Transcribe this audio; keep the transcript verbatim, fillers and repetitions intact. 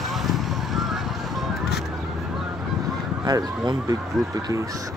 That is one big group of geese.